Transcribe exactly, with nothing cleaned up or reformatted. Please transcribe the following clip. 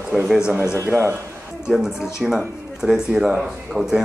Vezana je za grad, jedna trećina tretira kao temu.